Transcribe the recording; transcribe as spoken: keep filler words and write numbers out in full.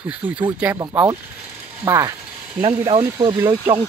ស៊ុយស៊ុយចេះបងប្អូន។ បាទ នឹងវីដេអូនេះធ្វើពីលើចុង។